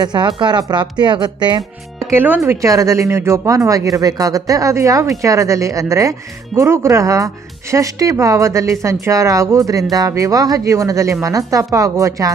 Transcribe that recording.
ಸಹಕಾರ ಪ್ರಾಪ್ತಿಯಾಗುತ್ತೆ. ಕೆಲವೊಂದು ವಿಚಾರದಲ್ಲಿ ನೀವು ಜೋಪಾನವಾಗಿರಬೇಕಾಗುತ್ತೆ. ಅದು ಯಾವ ವಿಚಾರದಲ್ಲಿ ಅಂದರೆ, ಗುರುಗ್ರಹ ಷಷ್ಠಿ ಭಾವದಲ್ಲಿ ಸಂಚಾರ ಆಗುವುದರಿಂದ ವಿವಾಹ ಜೀವನದಲ್ಲಿ ಮನಸ್ತಾಪ ಆಗುವ ಚಾನ್ಸ್.